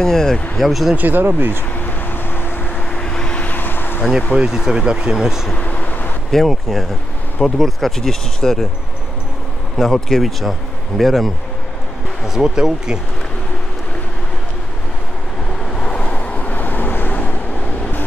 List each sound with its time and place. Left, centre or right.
0.0 s speech: centre
0.7 s speech: centre
0.9 s speech: right
1.8 s vehicle: left
2.7 s vehicle: centre
3.4 s vehicle: left
4.5 s speech: centre
5.6 s vehicle: left
6.3 s speech: centre
9.8 s speech: centre
12.3 s speech: centre
15.7 s vehicle: centre; by 17.4 s left